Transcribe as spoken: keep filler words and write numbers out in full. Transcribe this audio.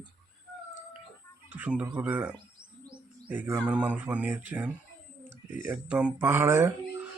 খুব সুন্দর করে এই গ্রামের মানুষ বানিয়েছেন। এই একদম পাহাড়ে।